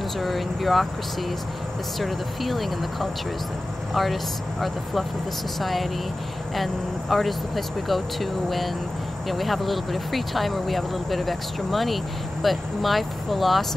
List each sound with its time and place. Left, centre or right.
0.2 s speech: centre
2.0 s speech: centre